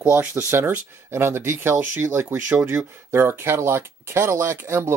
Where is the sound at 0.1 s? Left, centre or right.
Right.